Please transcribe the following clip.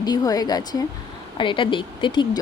হয়ে গেছে। আর এটা দেখতে ঠিক।